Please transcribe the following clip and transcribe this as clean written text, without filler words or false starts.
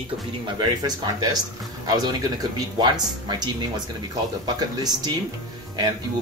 Competing my very first contest. I was only going to compete once. My team name was going to be called the Bucketlist Team, and it will